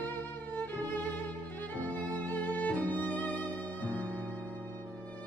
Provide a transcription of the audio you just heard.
(no speech)